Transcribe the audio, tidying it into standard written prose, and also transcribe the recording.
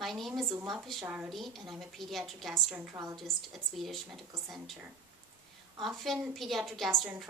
My name is Uma Pisharody, and I'm a pediatric gastroenterologist at Swedish Medical Center. Often, pediatric gastroenterology